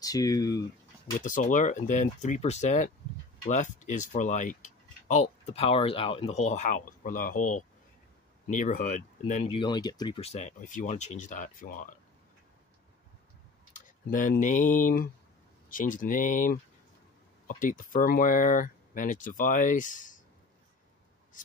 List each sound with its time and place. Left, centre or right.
0.0 s speech: centre
1.2 s speech: left
13.7 s speech: left